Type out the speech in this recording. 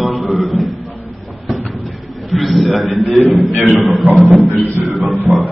Plus c'est aligné, mieux je me porte, mais je suis de bonne foi.